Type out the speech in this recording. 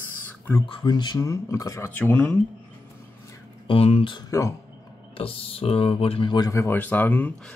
Glückwünschen und Gratulationen. Und ja, das wollte ich auf jeden Fall euch sagen.